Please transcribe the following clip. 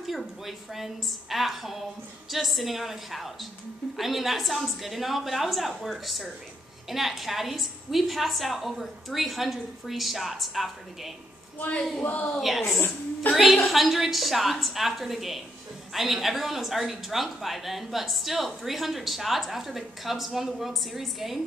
With your boyfriends at home, just sitting on the couch. I mean, that sounds good and all, but I was at work serving. And at Caddy's, we passed out over 300 free shots after the game. What? Whoa. Yes, 300 shots after the game. I mean, everyone was already drunk by then, but still, 300 shots after the Cubs won the World Series game?